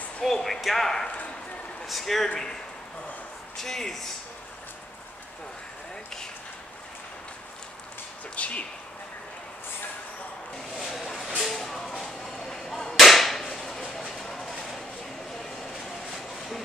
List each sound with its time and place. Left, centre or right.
0.2 s speech: centre
2.2 s speech: centre
3.6 s speech: centre
8.4 s speech: left
10.8 s a sound: centre
11.2 s music: centre
12.0 s artillery fire: centre
12.9 s whip: centre
14.1 s a sound: centre
15.8 s a sound: centre